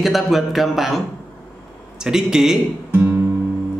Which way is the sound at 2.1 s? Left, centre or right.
Centre.